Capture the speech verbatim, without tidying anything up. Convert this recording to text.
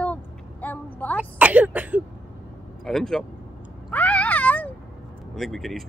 Um, bus? I think so. Ah! I think we can each